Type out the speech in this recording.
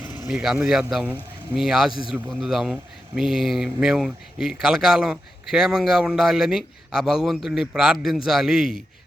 మీకు అందజేద్దాము, మీ ఆశీస్సులు పొందుదాము. మేము ఈ కలకాలం క్షేమంగా ఉండాలని ఆ భగవంతుడిని ప్రార్థించాలి.